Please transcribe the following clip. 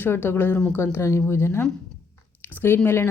Shot ತಗೊಳ್ಳೋದ್ರ ಮುಖಾಂತರ ನೀವು ಇದನ್ನು ಸ್ಕ್ರೀನ್ ಮೇಲೆ.